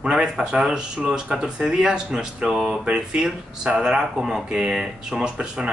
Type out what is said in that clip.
Una vez pasados los 14 días, nuestro perfil saldrá como que somos personas.